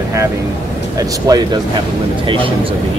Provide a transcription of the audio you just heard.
Having a display that doesn't have the limitations of the